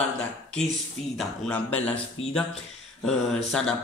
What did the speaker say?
Guarda che sfida, una bella sfida. Sarà.